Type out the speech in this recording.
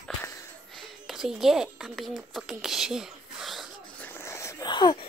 That's what you get. I'm being a fucking shit.